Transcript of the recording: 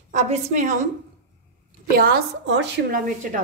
अब इसमें हम प्याज और शिमला मिर्च डाल।